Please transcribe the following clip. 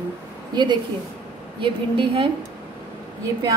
ये देखिए, ये भिंडी है, ये प्याज।